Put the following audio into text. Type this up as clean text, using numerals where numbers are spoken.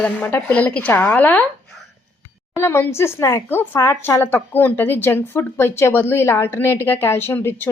అనమాట. పిల్లలకి చాలా చాలా మంచి స్నాక్. ఫ్యాట్ చాలా తక్కువ ఉంటుంది. జంక్ ఫుడ్ ఇచ్చే బదులు ఇలా ఆల్టర్నేట్గా కాల్షియం రిచ్.